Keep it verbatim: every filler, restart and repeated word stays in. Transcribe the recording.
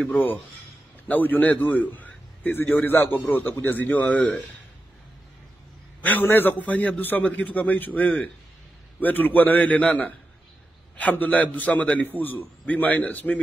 Bro, na huyu Junaid huyu, hizi jeuri zako bro utakuja zinyoa wewe. Wewe unaweza kufanyia Abdulswamad kitu kama hicho wewe? Wewe tulikuwa na wewe Lenana. Alhamdulillah, Abdulswamad alifuzu B minus. Mimi.